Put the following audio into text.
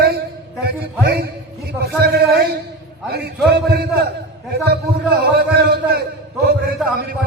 त्याची फाईल ही पक्षाकडे राहील आणि जोपर्यंत त्याचा पूर्ण अहवाल तयार होत नाही, तोपर्यंत आम्ही.